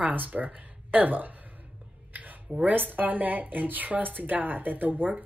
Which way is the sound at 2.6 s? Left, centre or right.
Right.